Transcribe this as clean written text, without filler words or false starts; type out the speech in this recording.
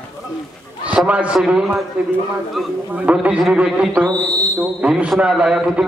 समाजसेवी बुद्धिजीवी व्यक्तित्व भीम सुनारलाई अतिथि।